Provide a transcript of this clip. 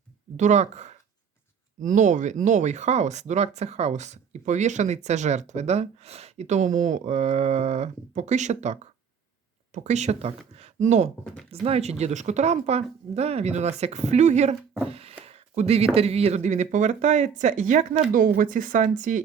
Дурак, новий хаос, дурак — це хаос, і повішений — це жертви. Да? І тому поки що так. Поки що так. Но, знаючи дідушку Трампа, да, він у нас як флюгер, куди вітер віє, туди він і повертається. Як надовго ці санкції?